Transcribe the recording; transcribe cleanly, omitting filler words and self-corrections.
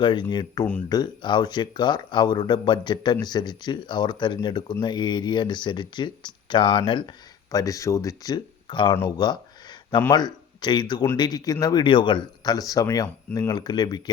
കഴിഞ്ഞിട്ടുണ്ട്. ആവശ്യക്കാർ അവരുടെ ബഡ്ജറ്റ് അനുസരിച്ച്, അവർ തിരഞ്ഞെടുക്കുന്ന ഏരിയ അനുസരിച്ച് ചാനൽ പരിശോധിച്ച് കാണുക. നമ്മൾ ചെയ്തുകൊണ്ടിരിക്കുന്ന വീഡിയോകൾ തത്സമയം നിങ്ങൾക്ക് ലഭിക്കാൻ.